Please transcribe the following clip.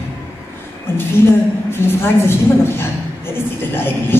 Und viele, viele fragen sich immer noch, ja, wer ist sie denn eigentlich?